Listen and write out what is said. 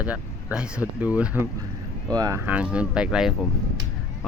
จะไลฟ์สดดูนะครับว่าห่างเหินไปไกลนะผม